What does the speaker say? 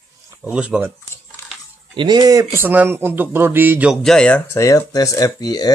Bagus banget. Ini pesanan untuk bro di Jogja ya. Saya tes FPS.